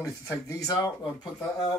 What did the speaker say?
I wanted to take these out, I'll put that out.